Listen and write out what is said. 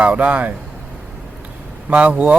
ล่าวได้ มาหัว